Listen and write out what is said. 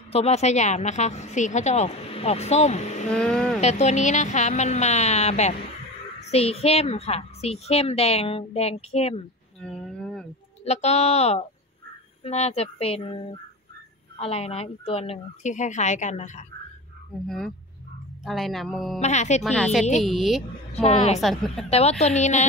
สมบัติสยามนะคะ สีเขาจะออกส้ม แต่ตัวนี้นะคะมันมาแบบสีเข้มค่ะ สีเข้มแดงแดงเข้ม แล้วก็น่าจะเป็นอะไรนะ อีกตัวหนึ่งที่คล้ายๆกันนะคะ อือฮึอะไรนะมง มหาเศรษฐี มหาเศรษฐีมงสัน แต่ว่าตัวนี้นะ